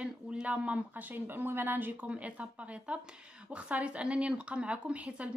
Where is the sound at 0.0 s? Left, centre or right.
Centre.